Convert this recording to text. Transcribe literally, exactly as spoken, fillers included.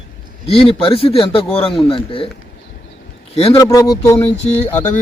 దీని పరిస్థితి ఎంత ఘోరంగా ఉందంటే, కేంద్ర ప్రభుత్వం నుంచి అటవీ.